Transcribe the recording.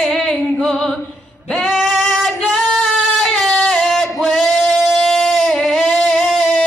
Spangled Banner yet wave.